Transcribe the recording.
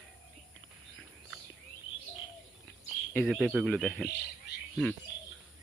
এই যে পেঁপেগুলো দেখেন।